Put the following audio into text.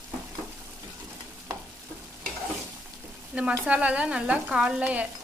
இந்த மசாலாலாம் நல்லா காலில்.